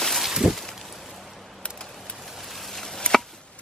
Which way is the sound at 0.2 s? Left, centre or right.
Centre.